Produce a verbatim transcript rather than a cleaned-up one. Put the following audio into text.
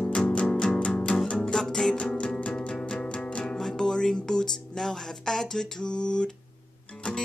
Duct tape. My boring boots now have attitude.